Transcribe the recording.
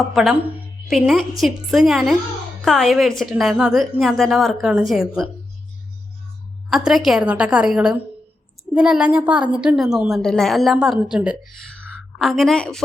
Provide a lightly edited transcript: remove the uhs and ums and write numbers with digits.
പപ്പടം, പിന്നെ ചിപ്സ് ഞാൻ കായ മേടിച്ചിട്ടുണ്ടായിരുന്നു. അത് ഞാൻ തന്നെ വറുക്കുകയാണ് ചെയ്തത്. അത്രയൊക്കെയായിരുന്നു കേട്ടോ കറികൾ. ഇതിലെല്ലാം ഞാൻ പറഞ്ഞിട്ടുണ്ടെന്ന് തോന്നുന്നുണ്ട് അല്ലേ? എല്ലാം പറഞ്ഞിട്ടുണ്ട്. അങ്ങനെ.